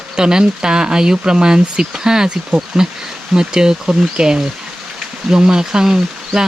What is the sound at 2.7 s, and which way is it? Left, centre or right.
Speech, centre.